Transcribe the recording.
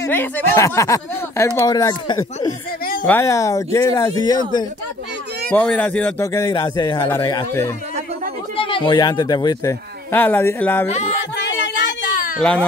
El pobre la Vaya, ¿quién es la siguiente? Vos hubiera sido el toque de gracia, hija, la regaste. Muy antes te fuiste. Ah, la.